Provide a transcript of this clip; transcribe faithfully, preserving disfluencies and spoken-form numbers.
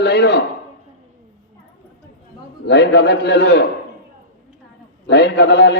Line line కదలట్లేదు, line కదలాలి.